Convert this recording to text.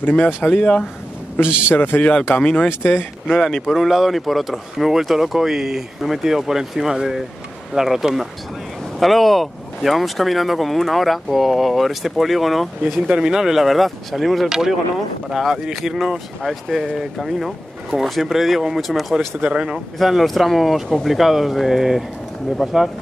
Primera salida, no sé si se referirá al camino este, no era ni por un lado ni por otro. Me he vuelto loco y me he metido por encima de la rotonda. ¡Hasta luego! Llevamos caminando como una hora por este polígono y es interminable, la verdad. Salimos del polígono para dirigirnos a este camino. Como siempre digo, mucho mejor este terreno. Empiezan los tramos complicados de pasar.